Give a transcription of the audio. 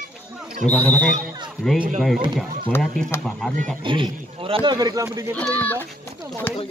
Lugar naman playing violation. Bola team ng Maharlika A. Reklamo din kami ba?